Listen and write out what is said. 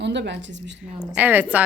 Onu da ben çizmiştim yalnız. Evet.